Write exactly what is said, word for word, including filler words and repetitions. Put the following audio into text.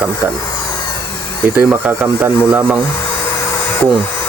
Kamtan. Ito'y makakamtan mo lamang kung